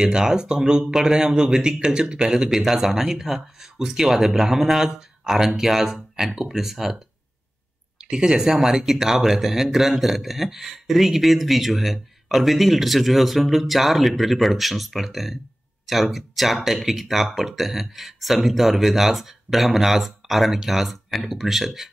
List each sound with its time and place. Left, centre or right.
0.0 s speech: centre
8.0 s a man's voice: centre